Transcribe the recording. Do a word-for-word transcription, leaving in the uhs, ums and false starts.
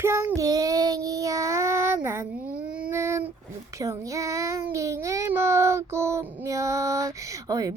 평갱이야. 나는 평양갱을 먹으면.